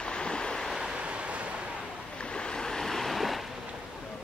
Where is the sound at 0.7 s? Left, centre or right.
Centre.